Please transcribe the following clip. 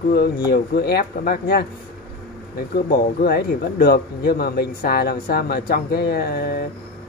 Cưa nhiều cưa ép các bác nhá. Mình cưa bổ cưa ấy thì vẫn được, nhưng mà mình xài làm sao mà trong cái.